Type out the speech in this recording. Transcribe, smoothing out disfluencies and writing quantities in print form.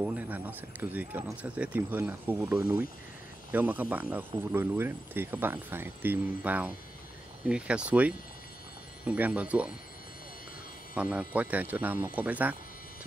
Nên là nó sẽ kiểu gì kiểu nó sẽ dễ tìm hơn là khu vực đồi núi. Nếu mà các bạn ở khu vực đồi núi đấy, thì các bạn phải tìm vào những cái khe suối ven bờ ruộng, hoặc là có thể chỗ nào mà có bãi rác.